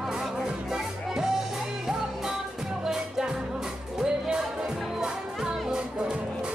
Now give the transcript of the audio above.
Hurry up, not going down. When you're through, I'm alone.